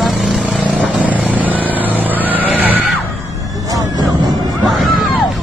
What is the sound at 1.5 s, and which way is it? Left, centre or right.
Vehicle, right.